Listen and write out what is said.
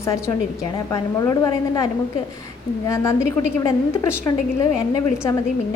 സംസാരിച്ചുകൊണ്ടിരിക്കുകയാണ്. അപ്പോൾ അനുമോളോട് പറയുന്നുണ്ട്, അനുമോൾക്ക് നന്ദിനിക്കുട്ടിക്ക് ഇവിടെ എന്ത് പ്രശ്നമുണ്ടെങ്കിലും എന്നെ വിളിച്ചാൽ മതി,